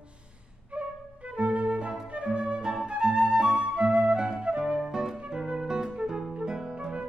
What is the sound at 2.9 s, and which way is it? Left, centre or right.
Flute, right.